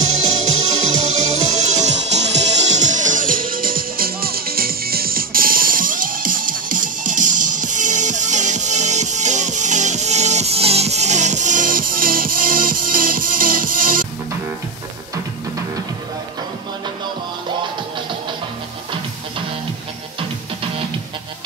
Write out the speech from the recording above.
(no speech)